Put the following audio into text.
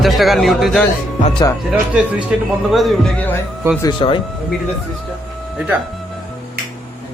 50 টাকার নিউট্রিচয়েস। আচ্ছা, সেটা হচ্ছে সুইচটা একটু বন্ধ করে দিবি ওটা গিয়ে ভাই। কোন সুইচটা ভাই? মিডিলের সুইচটা। এটা।